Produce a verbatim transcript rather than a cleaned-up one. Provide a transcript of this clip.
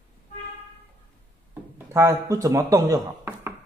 它不怎么动就好。